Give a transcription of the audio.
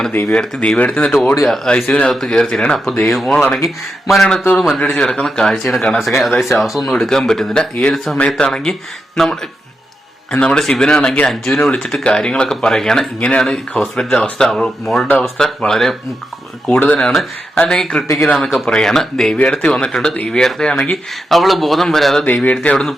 ദേവിയടുത്ത് എന്നിട്ട് ഓടി ICUവിനകത്ത് കയറി ചെല്ലുകയാണ്. അപ്പോൾ ദേവിമോളാണെങ്കിൽ മരണത്തോട് മല്ലടിച്ച് കിടക്കുന്ന കാഴ്ചയാണ് കാണാൻ സാധിക്കുക. അതായത് ശ്വാസമൊന്നും എടുക്കാൻ പറ്റുന്നില്ല. ഈ ഒരു സമയത്താണെങ്കിൽ നമ്മുടെ ശിവനാണെങ്കിൽ അഞ്ജുവിനെ വിളിച്ചിട്ട് കാര്യങ്ങളൊക്കെ പറയുകയാണ്. ഇങ്ങനെയാണ് ഹോസ്പിറ്റലിന്റെ അവസ്ഥ, മോളുടെ അവസ്ഥ വളരെ കൂടുതലാണ്, അല്ലെങ്കിൽ ക്രിട്ടിക്കലാന്നൊക്കെ പറയുകയാണ്. ദേവിയടുത്ത് വന്നിട്ടുണ്ട്. ദേവിയടുത്താണെങ്കിൽ അവള് ബോധം വരാതെ ദേവിയടുത്ത് അവിടുന്ന്